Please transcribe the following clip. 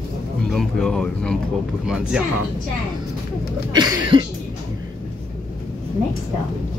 Nrong pho yo, nrong pho phu ma ja ha. Next stop.